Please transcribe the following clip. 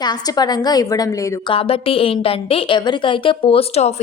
Caste పరంగా ఇవ్వడం లేదు. కాబట్టి ఏంటంటే ఎవరికైతే పోస్ట్ ఆఫీస్.